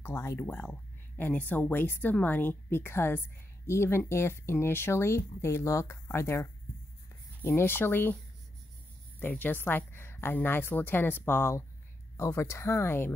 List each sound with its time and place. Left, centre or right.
0.0 s speech: left
0.5 s speech: left
9.2 s speech: left